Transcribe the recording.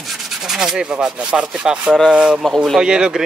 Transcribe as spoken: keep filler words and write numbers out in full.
Kasi iba partner. Party pack. Para makulay. Oh, yellow green.